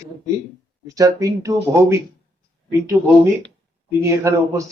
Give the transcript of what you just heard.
Mister Pintu Bhowmik, তিনি এখানে উপস্থিত।